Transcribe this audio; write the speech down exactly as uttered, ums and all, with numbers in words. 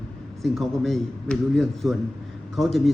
ซึ่งเขาก็ไม่ไม่รู้เรื่องส่วนเขาจะมี